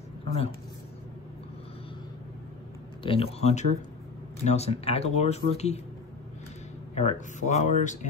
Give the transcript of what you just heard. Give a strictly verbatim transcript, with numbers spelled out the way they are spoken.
I don't know. Danielle Hunter, Nelson Agholor's rookie, Ereck Flowers,